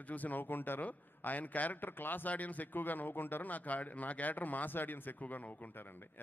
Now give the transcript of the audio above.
చూసి నవ్వుకుంటారు. ఆయన character class audience ఎక్కువగా నవ్వుకుంటారు, నా character mass audience ఎక్కువగా నవ్వుకుంటారండి.